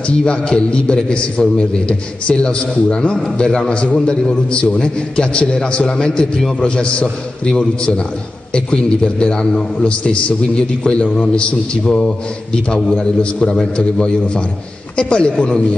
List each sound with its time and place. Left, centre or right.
0.2 s a man's voice: left
15.0 s a man's voice: left
15.3 s speech: centre